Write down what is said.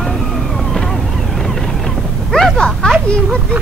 Grandpa, how do you put this?